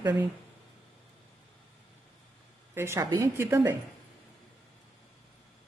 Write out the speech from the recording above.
Pra mim fechar bem aqui também.